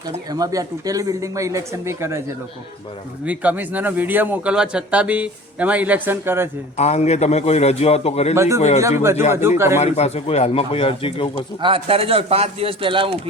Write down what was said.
એમાં બી આ તૂટેલી બિલ્ડિંગમાં ઇલેક્શન બી કરે છે લોકો. કમિશનરનો વિડીયો મોકલવા છતાં બી એમાં ઇલેક્શન કરે છે. આ અંગે તમે કોઈ રજૂઆતો કરેલી? કોઈ અરજી બધું video બી બધું બરજી આપેલી? તમારી કરેલું છે. પાસે કોઈ હાલમાં કોઈ અરજી કે એવું કશું? હા, અત્યારે જો 5 દિવસ પહેલા મોકલી.